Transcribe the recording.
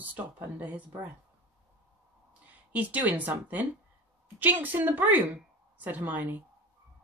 Stop under his breath. "He's doing something. Jinxing the broom," said Hermione.